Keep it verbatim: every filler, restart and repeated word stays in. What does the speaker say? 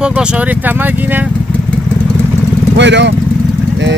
Poco sobre esta máquina. Bueno,